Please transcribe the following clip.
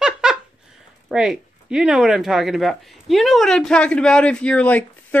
Right. You know what I'm talking about. You know what I'm talking about if you're like